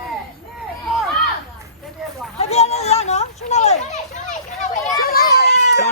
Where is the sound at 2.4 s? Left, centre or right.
Left.